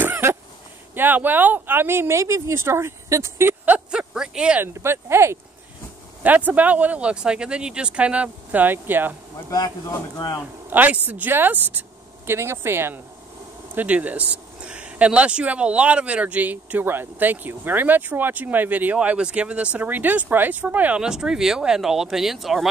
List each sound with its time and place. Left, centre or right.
0.0 s a sound: right
0.9 s speech: right
3.6 s a sound: right
4.1 s speech: centre
4.7 s speech: right
6.2 s speech: right
9.5 s speech: left
10.7 s a woman's voice: right
13.7 s speech: right
21.0 s speech: centre